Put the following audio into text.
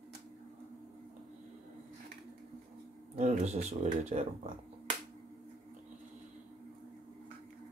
Ini udah sesuai DDR4.